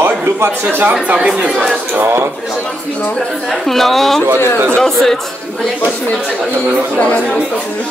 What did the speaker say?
Oj, grupa trzecia całkiem niezła. No, ciekawe. No, dosyć.